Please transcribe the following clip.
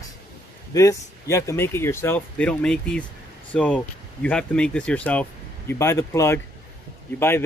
This, you have to make it yourself. They don't make these, so you have to make this yourself. You buy the plug, you buy